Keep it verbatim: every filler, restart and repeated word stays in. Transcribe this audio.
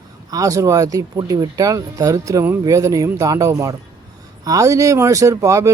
ஆசீர்வாதத்தை பூட்டிவிட்டால் தரித்திரமும் வேதனையும் தாண்டவமாடும். ஆதியிலே மனுஷர் பாபேல்.